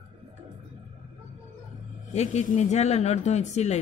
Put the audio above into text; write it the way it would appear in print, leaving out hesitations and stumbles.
1 ઇંચની ઝાલર, અડધો ઇંચ સિલાઈ.